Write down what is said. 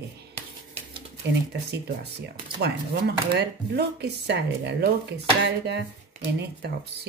En esta situación. Bueno, vamos a ver lo que salga en esta opción.